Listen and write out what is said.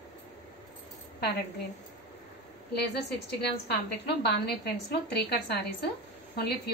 Parrot green. Laser 60 grams ఫ్యాబ్రిక్లో bandhani ప్రింట్స్లో 3 cut saris, only few.